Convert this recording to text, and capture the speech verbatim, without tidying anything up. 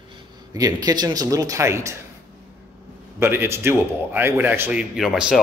Again, kitchen's a little tight, but it's doable. I would actually, you know, myself,